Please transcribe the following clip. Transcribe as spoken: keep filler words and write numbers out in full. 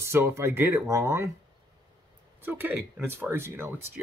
So if I get it wrong, it's okay. And as far as you know, it's